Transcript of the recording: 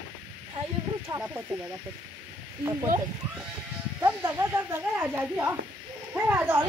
هاي رو تا. لا پوتل لا پوتل. دم دقیقه دم دقیقه عجبی ها. هی.